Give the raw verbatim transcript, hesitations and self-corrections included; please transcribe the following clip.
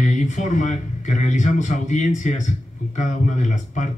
Informa que realizamos audiencias con cada una de las partes.